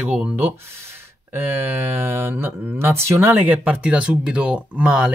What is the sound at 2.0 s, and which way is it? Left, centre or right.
Speech, right.